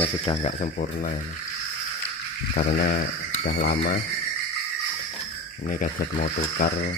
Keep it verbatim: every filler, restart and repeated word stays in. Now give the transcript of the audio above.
Sudah nggak sempurna ini karena sudah lama. Ini kajet mau tukar.